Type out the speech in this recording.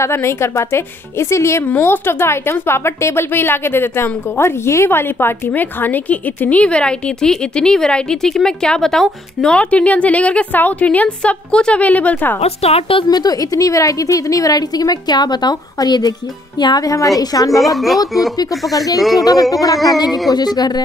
ज़्यादा नहीं कर पाते, इसीलिए most of the items पापा टेबल पे ही ला के दे देते हैं हमको। और ये वाली पार्टी में खाने की इतनी वैरायटी थी, इतनी वैरायटी थी कि मैं क्या बताऊं। नॉर्थ इंडियन से लेकर के साउथ इंडियन सब कुछ अवेलेबल था। और स्टार्टर्स में तो इतनी वैरायटी थी, इतनी वैरायटी थी कि मैं क्या बताऊं। और ये देखिए यहाँ पे हमारे ईशान बाबा दो टूथपिक को पकड़ के एक छोटा सा टुकड़ा खाने की कोशिश कर रहे हैं।